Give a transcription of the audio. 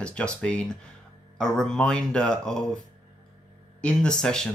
Has just been a reminder of, in the session.